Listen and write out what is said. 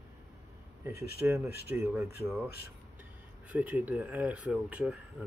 It's a stainless steel exhaust. Fitted the air filter.